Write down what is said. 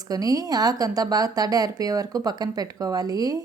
ఆకంతా బాగా తడి ఆరిపోయే వరకు పక్కన పెట్టుకోవాలి.